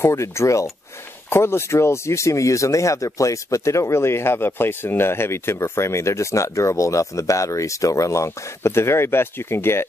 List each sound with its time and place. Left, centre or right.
0.0 s speech: left